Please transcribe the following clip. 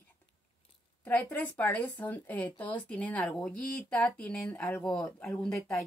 Trae tres pares, todos tienen argollita, tienen algún detalle.